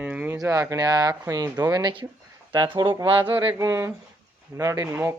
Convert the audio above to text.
મેં જો આકણે આ આખું અહીં ધોવે નાખ્યું, ત્યાં થોડુંક વાંચો રે હું નડીને મોક.